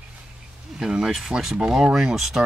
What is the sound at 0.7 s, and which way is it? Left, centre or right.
Speech, centre.